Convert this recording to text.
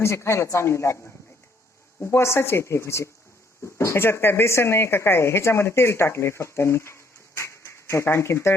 भजे खायला चांगले लागणार नाहीत. उपवासाचे आहेत हे भजे. ह्याच्यात काय बेसन आहे का काय आहे? ह्याच्यामध्ये तेल टाकले फक्त मी. हो का, आणखीन तळ.